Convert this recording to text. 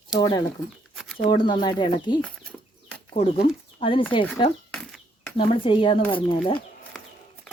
ചോടിളക്കും. ചോട് നന്നായിട്ട് ഇളക്കി കൊടുക്കും. അതിന് ശേഷം നമ്മൾ ചെയ്യുകയെന്ന് പറഞ്ഞാൽ.